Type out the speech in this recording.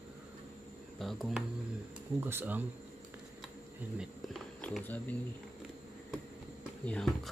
Bagong hugas ang helmet. So sabi ni Hank,